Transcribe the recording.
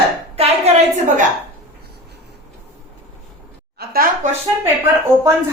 काय करायचं बघा. आता question paper open.